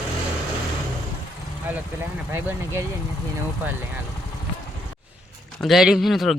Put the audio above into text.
હાલો, પેલા હે ને ભાઈબંધને ઘેર જઈને ત્યાંથી એને ઉપાડ લે. હાલો, ગાડી છે ને થોડો.